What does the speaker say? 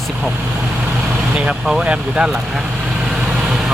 16 นี่ครับ power amp อยู่ด้านหลังนะ